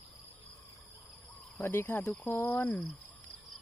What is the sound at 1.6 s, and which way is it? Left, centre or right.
Speech, left.